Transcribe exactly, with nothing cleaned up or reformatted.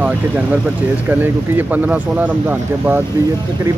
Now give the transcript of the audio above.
आके जानवर परचेज़ कर लें, क्योंकि ये पंद्रह सोलह रमज़ान के बाद भी ये तकरीबन।